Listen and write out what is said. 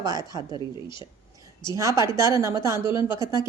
કવાયત હાથ ધરી રહી છે. જી હા, પાટીદાર અનામત આંદોલન વખતના.